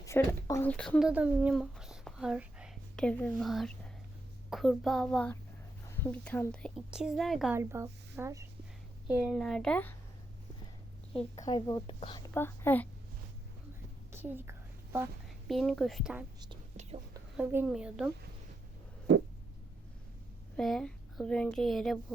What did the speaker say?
Şöyle altında da Minnie Mouse var. Deve var. Kurbağa var. Bir tane de ikizler galiba bunlar. Diğeri nerede? Diğeri kayboldu galiba. Heh. Bunlar ikiz galiba. Birini göstermiştim. İkiz olduğunu bilmiyordum. Ve az önce yere buldum.